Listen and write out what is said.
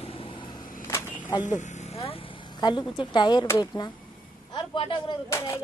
கல் குச்சி டயர் போயிட்டுனா.